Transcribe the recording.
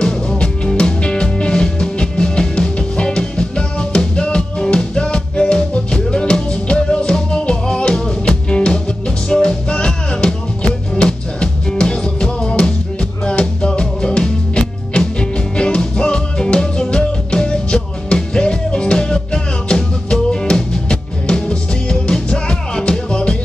All week long from dawn to dark, they were drilling those wells on the water. Nothing looks so fine from quitting time as a farmer's green-eyed daughter. Blue Point was a roughneck joint, tables nailed down to the floor. And a steel guitar till I made.